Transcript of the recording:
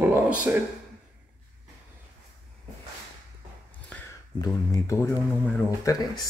Closet. Dormitorio número 3.